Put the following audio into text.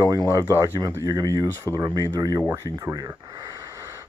Going live document that you're going to use for the remainder of your working career.